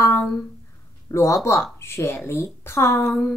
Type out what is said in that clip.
萝卜雪梨汤。